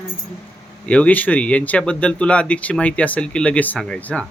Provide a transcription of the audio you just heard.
योगेश्वरी यांच्याबद्दल तुला अधिकची माहिती असेल की लगेच सांगायचं. हां.